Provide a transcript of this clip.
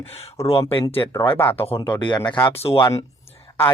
รวมเป็น 700 บาทต่อคนต่อเดือนนะครับ ส่วน